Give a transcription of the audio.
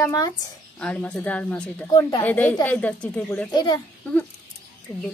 মাছ। আর মাছ, ডাল মাছ এটা। কোনটা? এই দেখ, চিতে পড়ে। এটা।